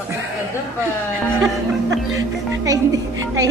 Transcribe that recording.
Ay, hindi. Ay,